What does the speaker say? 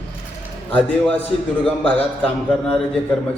आदिवासी दुर्गम भागात काम करणारे जे कर्मचारी.